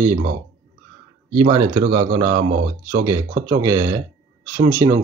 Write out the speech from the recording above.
뭐 입안에 들어가거나 뭐 쪽에 코 쪽에 숨 쉬는.